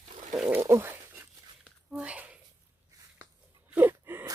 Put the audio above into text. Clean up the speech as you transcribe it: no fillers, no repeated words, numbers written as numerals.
โอ้ย โอ้ย